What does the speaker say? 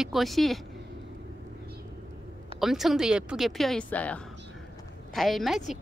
꽃이 엄청도 예쁘게 피어 있어요. 달맞이.